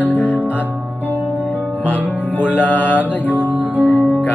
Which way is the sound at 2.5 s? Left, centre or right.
Left.